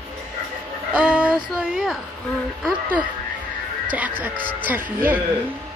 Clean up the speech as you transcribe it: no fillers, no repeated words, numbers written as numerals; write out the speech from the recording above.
So yeah, after the XXXTentacion.